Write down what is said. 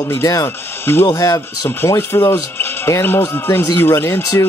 Me down. You will have some points for those animals and things that you run into.